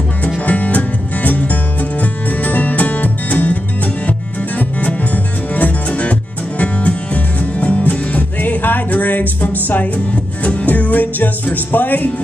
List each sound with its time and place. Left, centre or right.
0.5 s music: left